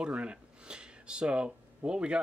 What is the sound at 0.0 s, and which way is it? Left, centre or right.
Speech, right.